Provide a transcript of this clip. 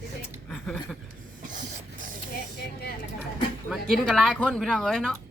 มากินกันหลายคนพี่น้องเอ้ยเนาะ